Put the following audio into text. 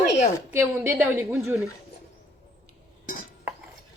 કે હું દેદાવલી ગુંજુ ને.